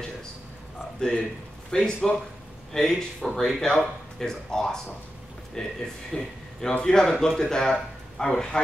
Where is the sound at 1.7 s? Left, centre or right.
Centre.